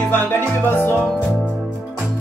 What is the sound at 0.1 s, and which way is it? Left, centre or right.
Music, left.